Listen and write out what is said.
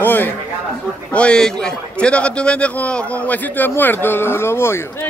Oye, siento que tú vendes con huesito de muerto los bollos.